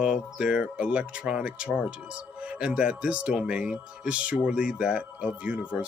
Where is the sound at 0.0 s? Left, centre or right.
Centre.